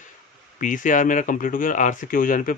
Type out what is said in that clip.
P से are मेरा complete हो गया और आर से क्यू जाने पे।